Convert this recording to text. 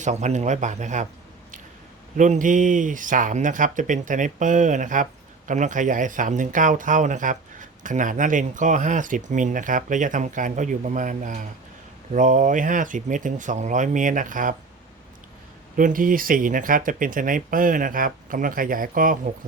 2,100 บาทนะครับ รุ่นที่ 3 นะครับจะเป็น Sniper นะครับกำลังขยาย 3-9 เท่านะครับ ขนาดหน้าเลนส์ก็ 50 มิลนะครับ ระยะทำการก็อยู่ประมาณ150 เมตรถึง 200 เมตรนะครับ รุ่นที่ 4 นะครับจะเป็น Sniper นะครับกำลังขยายก็